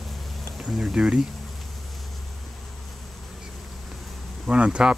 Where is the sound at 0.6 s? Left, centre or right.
Centre.